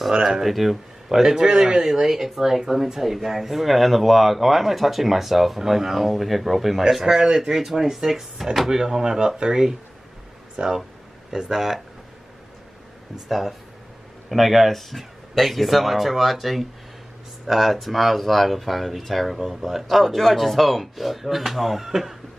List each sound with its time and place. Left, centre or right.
0.4 s speech: centre
1.2 s speech: right
7.2 s speech: right
8.6 s speech: centre
11.5 s speech: centre
13.3 s speech: centre
19.3 s speech: centre
19.6 s speech: centre